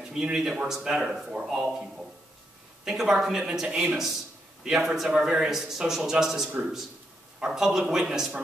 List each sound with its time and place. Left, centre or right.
0.0 s a man's voice: centre
2.8 s speech: centre
4.7 s a man's voice: centre